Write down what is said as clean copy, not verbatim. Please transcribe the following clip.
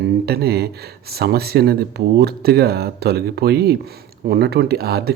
వెంటనే సమస్య అనేది పూర్తిగా తొలగిపోయి ఉన్నటువంటి ఆర్థిక.